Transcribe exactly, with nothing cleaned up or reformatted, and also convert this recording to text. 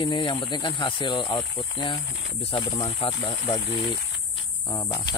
Ini yang penting kan hasil outputnya bisa bermanfaat bagi uh, bangsa.